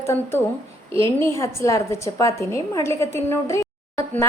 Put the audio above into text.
ಅಂತೂ ಎಣ್ಣೆ ಹಚ್ಚಲಾರ್ದ ಚಪಾತಿನೇ ಮಾಡ್ಲಿಕತ್ತೀನಿ ನೋಡ್ರಿ. ಮತ್ತು.